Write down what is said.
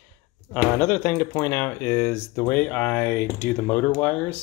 Another thing to point out is the way I do the motor wires.